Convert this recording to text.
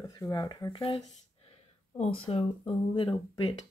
throughout her dress. Also a little bit